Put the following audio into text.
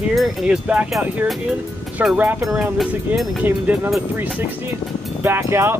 Here, and he was back out here again, started wrapping around this again, and came and did another 360, back out.